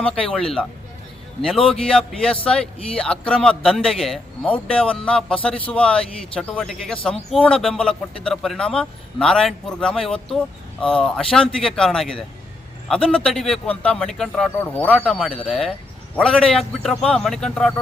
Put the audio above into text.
ಕೈಗೊಳ್ಳಿಲ್ಲ. ನೆಲೋಗಿಯ PSI ಈ ಅಕ್ರಮ ದಂಧೆಗೆ, ಮೌಢ್ಯವನ್ನು ಪಸರಿಸುವ ಈ ಚಟುವಟಿಕೆಗೆ ಸಂಪೂರ್ಣ ಬೆಂಬಲ ಕೊಟ್ಟಿದ್ದರ ಪರಿಣಾಮ ನಾರಾಯಣಪುರ ಗ್ರಾಮ ಇವತ್ತು ಅಶಾಂತಿಗೆ ಕಾರಣ ಆಗಿದೆ. ಅದನ್ನು ತಡಿಬೇಕು ಅಂತ ಮಣಿಕಂಠ ರಾಠೋಡ್ ಹೋರಾಟ ಮಾಡಿದರೆ ಒಳಗಡೆ ಯಾಕೆ ಬಿಟ್ರಪ್ಪ ಮಣಿಕಂಠ ರಾಠೋಡ್?